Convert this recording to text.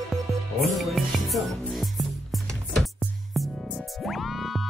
I wonder where did she go?